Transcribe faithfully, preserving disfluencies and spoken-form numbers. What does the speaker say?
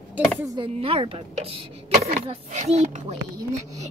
This is another boat. This is a seaplane.